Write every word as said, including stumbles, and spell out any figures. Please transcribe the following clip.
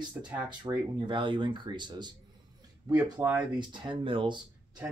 The tax rate when your value increases. We apply these ten mils, ten.